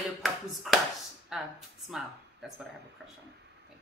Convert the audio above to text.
Papu's crush. Smile. That's what I have a crush on.